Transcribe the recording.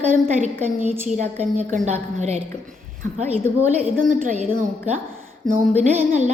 തരിക്കഞ്ഞി, ചീരാക്കഞ്ഞിയൊക്കെ ഉണ്ടാക്കുന്നവരായിരിക്കും. അപ്പോൾ ഇതുപോലെ ഇതൊന്ന് ട്രൈ ചെയ്ത് നോക്കുക. നോമ്പിന് എന്നല്ല,